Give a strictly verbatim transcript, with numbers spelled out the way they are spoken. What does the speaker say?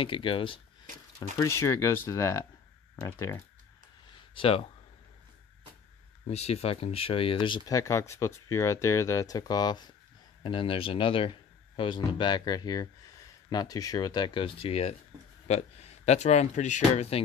Think it goes, but I'm pretty sure it goes to that right there. So let me see if I can show you. There's a petcock supposed to be right there that I took off, and then there's another hose in the back right here. Not too sure what that goes to yet, but that's where I'm pretty sure everything.